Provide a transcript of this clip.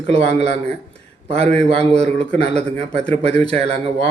வாங்கலாங்க. பார்வை வாங்குபவர்களுக்கு நல்லதுங்க. பத்திரப்பதிவு செய்யலாங்க.